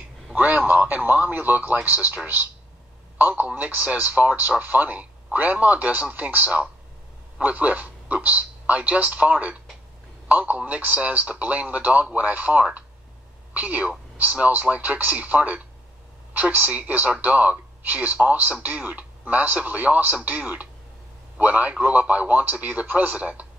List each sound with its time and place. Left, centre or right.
0.4 s a woman's voice: right